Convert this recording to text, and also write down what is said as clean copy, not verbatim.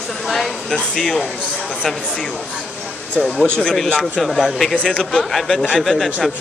The seals, the seven seals. So, what's your favorite scripture in the Bible? Because here's a book. I read that chapter.